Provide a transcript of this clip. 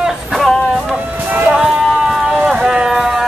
Come.